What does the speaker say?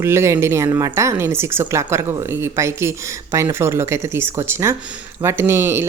ఫుల్గా ఎండినాయి అనమాట. నేను 6 o'clock వరకు ఈ పైన ఫ్లోర్లోకి అయితే తీసుకొచ్చిన వాటిని. ఇలా.